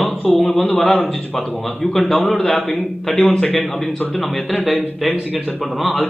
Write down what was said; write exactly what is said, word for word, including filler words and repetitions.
So உங்களுக்கு வந்து வர ஆரம்பிச்சிச்சு பார்த்துக்கோங்க. You can download the app in thirty one second அப்படின்னு சொல்லிட்டு நம்ம எத்தனை time time second set பண்றோமோ அதுக்கு.